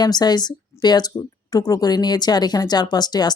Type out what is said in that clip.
Size পেঁয়াজ টুকরো করে নিয়েছি। আর এখানে 4-5টি।